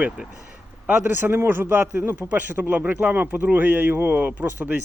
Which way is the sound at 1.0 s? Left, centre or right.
Right.